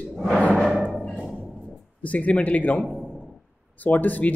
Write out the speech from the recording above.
This incrementally ground. So what is VGS?